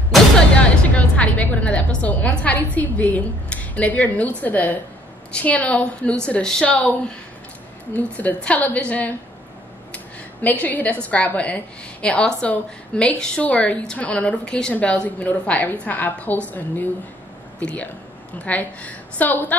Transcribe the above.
What's up, y'all? It's your girl Toddy back with another episode on Toddy TV. And if you're new to the channel, new to the show, new to the television, make sure you hit that subscribe button. And also make sure you turn on the notification bell so you can be notified every time I post a new video. Okay? So without